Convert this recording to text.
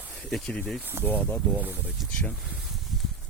Ekili değil, doğada doğal olarak yetişen.